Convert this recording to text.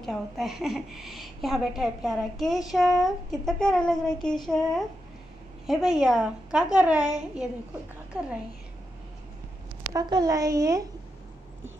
क्या होता है। यहाँ बैठा है प्यारा केशव, कितना प्यारा लग रहा है केशव। हे भैया क्या कर रहा है? ये देखो क्या कर रहा है, क्या कर रहा है ये।